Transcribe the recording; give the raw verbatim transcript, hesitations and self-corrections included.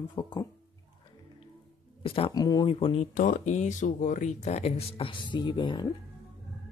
Enfoco. Está muy bonito y su gorrita es así, vean.